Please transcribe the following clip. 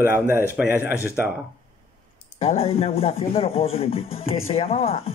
La bandera de España, así estaba. Gala de inauguración de los Juegos Olímpicos, que se llamaba.